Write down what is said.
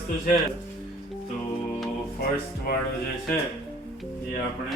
વસ્તુ છે, તો ફર્સ્ટ વાળો જે છે એ આપણે.